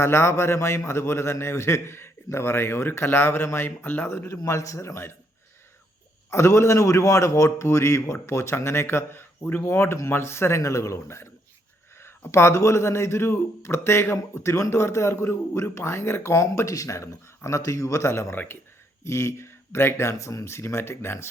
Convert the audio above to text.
കലാപരമായും അതുപോലെ തന്നെ ഒരു എന്താ പറയുക, ഒരു കലാപരമായും അല്ലാതെ ഒരു മത്സരമായിരുന്നു. അതുപോലെ തന്നെ ഒരുപാട് വോട്ട് പൂരി, വോട്ട് പോച്ച് അങ്ങനെയൊക്കെ ഒരുപാട് മത്സരങ്ങളുണ്ടായിരുന്നു. അപ്പോൾ അതുപോലെ തന്നെ ഇതൊരു പ്രത്യേകം തിരുവനന്തപുരത്തുകാർക്കൊരു ഭയങ്കര കോമ്പറ്റീഷനായിരുന്നു അന്നത്തെ യുവതലമുറയ്ക്ക് ഈ ബ്രേക്ക് ഡാൻസും സിനിമാറ്റിക് ഡാൻസും.